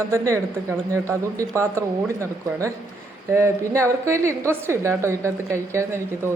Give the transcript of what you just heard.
തന്നെ എടുത്ത് കളഞ്ഞു കേട്ടോ. അതുകൊണ്ട് ഈ പാത്രം ഓടി നടക്കുവാണ്. പിന്നെ അവർക്ക് വലിയ ഇൻട്രസ്റ്റും ഇല്ല കേട്ടോ ഇതിനകത്ത് കഴിക്കാമെന്ന് എനിക്ക് തോന്നുന്നു.